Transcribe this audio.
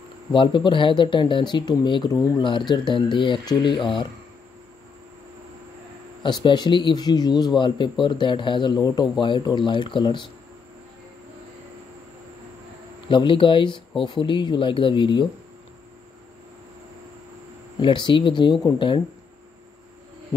Wallpaper has the tendency to make room larger than they actually are, especially if you use wallpaper that has a lot of white or light colors. Lovely guys, hopefully you like the video. Let's see with new content.